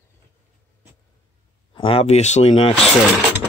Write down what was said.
Obviously not so.